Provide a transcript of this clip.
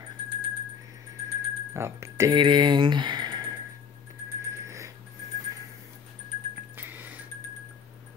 Updating.